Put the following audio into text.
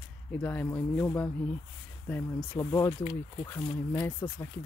I dajemo im ljubav i dajemo im slobodu i kuhamo im meso svaki.